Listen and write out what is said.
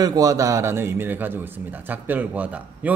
고하다라는 의미를 가지고 있습니다. 작별을 고하다. 요